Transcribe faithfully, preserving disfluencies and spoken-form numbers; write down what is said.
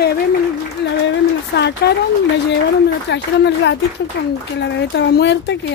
Bebé me, la bebé me la sacaron, la llevaron, me la trajeron al ratito con que la bebé estaba muerta, que